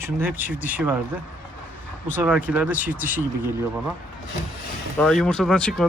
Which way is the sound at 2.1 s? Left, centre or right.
Centre.